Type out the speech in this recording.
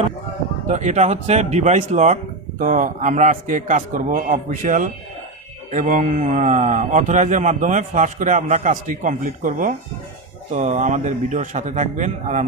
তো এটা হচ্ছে ডিভাইস লক। তো আমরা আজকে কাজ করব অফিসিয়াল এবং অথরাইজের মাধ্যমে ফ্লাশ করে আমরা কাজটি কমপ্লিট করব। তো আমাদের ভিডিওর সাথে থাকবেন আর।